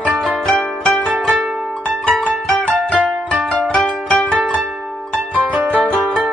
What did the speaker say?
(no speech)